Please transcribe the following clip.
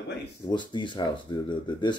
What's these house? This.